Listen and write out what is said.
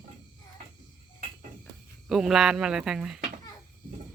อุ้มหลานมาเลยทางนั้น